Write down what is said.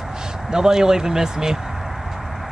Nobody will even miss me.